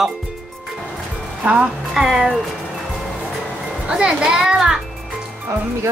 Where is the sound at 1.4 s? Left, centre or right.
Right.